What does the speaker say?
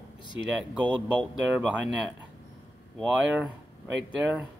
See that gold bolt there behind that wire right there?